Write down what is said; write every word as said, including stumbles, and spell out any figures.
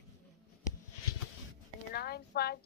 Nine five.